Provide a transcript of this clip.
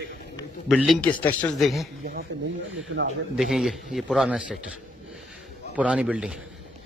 Building के structures देखें, देखें ये पुराना स्ट्रक्चर, पुरानी बिल्डिंग।